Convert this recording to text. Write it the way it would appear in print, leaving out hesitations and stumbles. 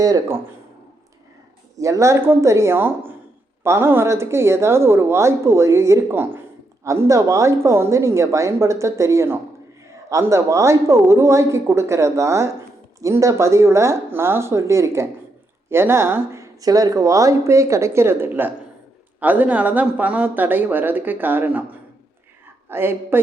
இருக்கும். எல்லாருக்கும் தெரியும், பணம் வர்றதுக்கு ஏதாவது ஒரு வாய்ப்பு இருக்கும். அந்த வாய்ப்பை வந்து நீங்கள் பயன்படுத்த தெரியணும். அந்த வாய்ப்பை உருவாக்கி கொடுக்கறது தான் இந்த பதிவில் நான் சொல்லியிருக்கேன். ஏன்னா சிலருக்கு வாய்ப்பே கிடைக்கிறது இல்லை, அதனால தான் பணம் தடை வர்றதுக்கு காரணம். இப்போ.